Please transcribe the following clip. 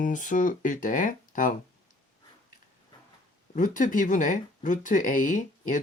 음수일 때. 다음 루트 b분의 루트 a, 얘도.